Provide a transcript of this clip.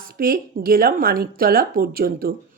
পেয়ে গেলাম মানিকতলা পর্যন্ত।